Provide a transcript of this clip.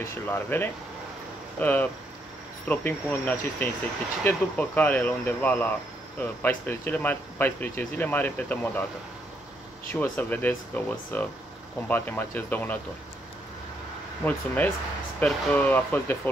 Și larvele. Stropim cu unul din aceste insecticide, după care la undeva la 14 zile mai repetăm o dată. Și o să vedeți că o să combatem acest dăunător. Mulțumesc, sper că a fost de folos.